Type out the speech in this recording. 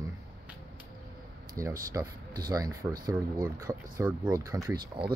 You know, stuff designed for third world countries. All the